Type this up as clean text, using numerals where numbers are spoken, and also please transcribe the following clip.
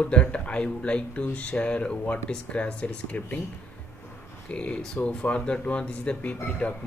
That I would like to share what is cross-site scripting. Okay, so for that one, this is the PPT.